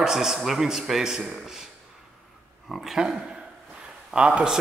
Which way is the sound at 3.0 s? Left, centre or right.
Right.